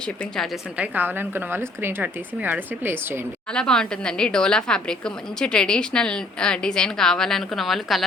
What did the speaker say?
Shipping charges ఉంటాయి. కావాలనుకున్న వాళ్ళు స్క్రీన్ షాట్ తీసి మీ ఆర్డర్స్ని ప్లేస్ చేయండి. చాలా బాగుంటుందండి డోలా ఫ్యాబ్రిక్. మంచి ట్రెడిషనల్ డిజైన్ కావాలనుకున్న వాళ్ళు కలర్.